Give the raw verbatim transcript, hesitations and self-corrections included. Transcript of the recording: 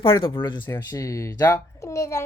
파리도 불러주세요. 시작. 근데.